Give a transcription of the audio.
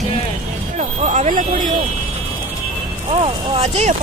ओ, आवेला थोड़ी हो। ओ, आ जाइए।